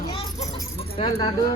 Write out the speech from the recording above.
चल दादू.